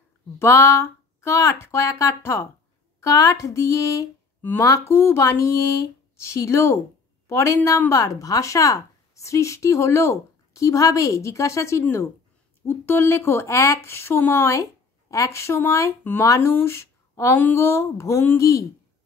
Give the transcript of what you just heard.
বা কাঠ, কয়াকাঠ কাঠ দিয়ে মাকু বানিয়ে ছিল। পরের নাম্বার, ভাষা সৃষ্টি হলো কিভাবে? জিজ্ঞাসা চিহ্ন। উত্তর লেখো, এক সময় মানুষ অঙ্গ ভঙ্গি।